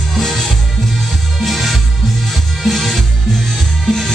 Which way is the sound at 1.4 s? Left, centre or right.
Centre.